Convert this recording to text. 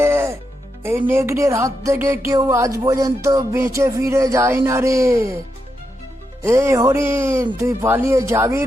এই নেগড়ের হাত থেকে কেউ আজ পর্যন্ত বেঁচে ফিরে যায় না রে। এই হরিণ, তুই পালিয়ে যাবি?